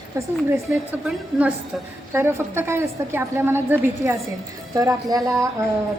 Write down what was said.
तसंच ब्रेसलेटचं पण नसतं. तर फक्त काय असतं की आपल्या मनात जर भीती असेल तर आपल्याला.